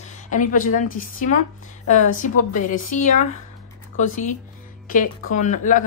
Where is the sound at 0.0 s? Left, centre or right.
Left.